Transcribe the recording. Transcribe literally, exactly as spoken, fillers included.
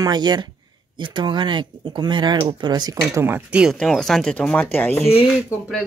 Ayer yo tengo ganas de comer algo, pero así con tomatillo. Tengo bastante tomate ahí. Sí, compré.